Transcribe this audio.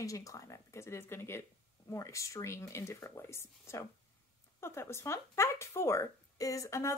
Changing climate, because it is going to get more extreme in different ways. So I thought that was fun. Fact 4 is another.